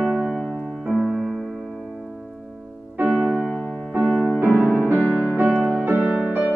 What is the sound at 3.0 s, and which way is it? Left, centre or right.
Music, right.